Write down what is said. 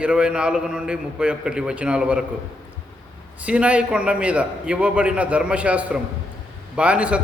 24 నుండి 31 వచనాల వరకు. సీనాయి కొండ మీద ఇవ్వబడిన ధర్మశాస్త్రం బానిస.